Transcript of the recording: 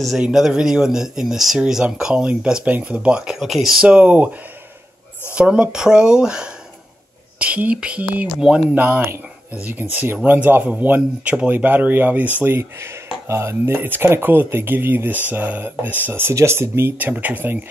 Is another video in the series I'm calling Best Bang for the Buck. Okay, so ThermoPro TP19. As you can see, it runs off of one AAA battery, obviously. It's kind of cool that they give you this suggested meat temperature thing.